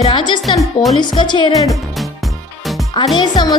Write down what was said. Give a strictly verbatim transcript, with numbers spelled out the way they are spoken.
రాజస్థాన్ పోలీస్గా చేరాడు. అదే సంవత్సరం.